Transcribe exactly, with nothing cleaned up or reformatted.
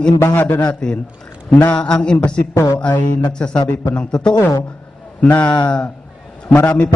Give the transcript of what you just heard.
Embahada natin na ang embassy po ay nagsasabi po ng totoo na marami pa.